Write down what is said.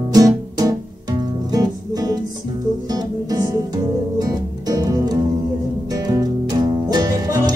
Por Dios, loconcito, dígame el secreto que tiene bien. Porque para